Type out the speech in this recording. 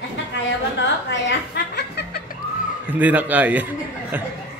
Kaya ba to? Kaya? Hindi na kaya.